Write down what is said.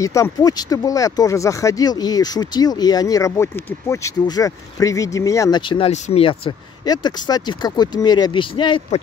И там почта была, я тоже заходил и шутил, и они, работники почты, уже при виде меня начинали смеяться. Это, кстати, в какой-то мере объясняет,